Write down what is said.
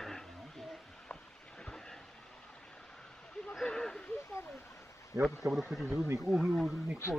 Jo, teďka budu fotit z různých úhlů, z různých.